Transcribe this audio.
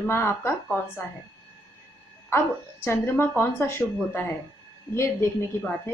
आपका कौन सा है। अब चंद्रमा कौन सा शुभ होता है ये देखने की बात है।